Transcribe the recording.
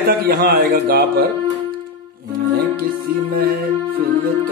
तक यहाँ आएगा गा पर। मैं किसी महफिल।